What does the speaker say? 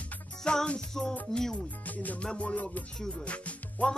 Sound so new in the memory of your children. Wa.